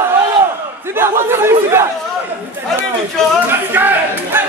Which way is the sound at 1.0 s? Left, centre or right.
Right.